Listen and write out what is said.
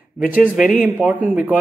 Which is very important because